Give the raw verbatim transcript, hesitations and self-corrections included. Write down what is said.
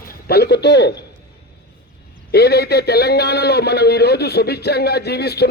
పలుకుతూ, ఏదైతే తెలంగాణలో మనం ఈరోజు సుభిక్షంగా జీవిస్తున్న.